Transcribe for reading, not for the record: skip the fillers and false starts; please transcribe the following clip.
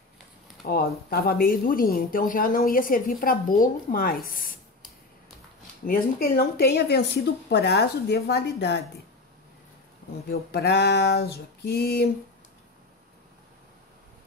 Ó, tava meio durinho, então já não ia servir pra bolo mais. Mesmo que ele não tenha vencido o prazo de validade. Vamos ver o prazo aqui.